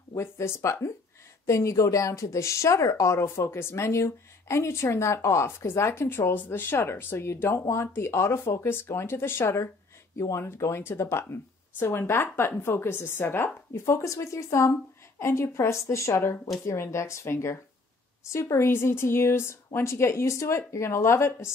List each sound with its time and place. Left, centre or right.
0.1 s a woman's voice: left